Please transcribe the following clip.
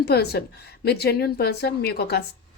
Person, మీరు genuine person. మీ యొక్క